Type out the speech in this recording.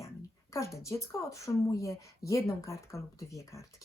Każde dziecko otrzymuje jedną kartkę lub dwie kartki.